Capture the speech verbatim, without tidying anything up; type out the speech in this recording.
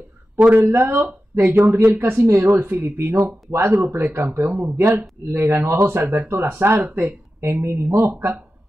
Por el lado de John Riel Casimero, el filipino cuádruple campeón mundial, le ganó a José Alberto Lazarte en mini mosca.